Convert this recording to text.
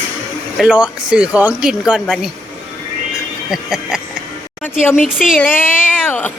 ไปเลาะซื้อของกินก่อนบัดนี้ มาเที่ยวมิกซี่แล้ว